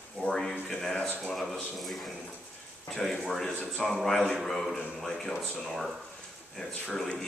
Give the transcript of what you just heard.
Or you can ask one of us and we can tell you where it is. It's on Riley Road in Lake Elsinore. It's fairly